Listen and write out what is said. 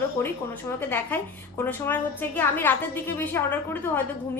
করি, কোনো সময় ওকে দেখাই, কোনো সময় হচ্ছে কি আমি রাতের দিকে বেশি অর্ডার করি, তো হয়তো ঘুমিয়ে।